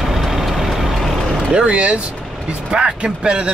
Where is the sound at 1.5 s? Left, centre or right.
Right.